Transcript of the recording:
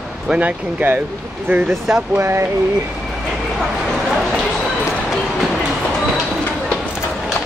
When I can go through the subway.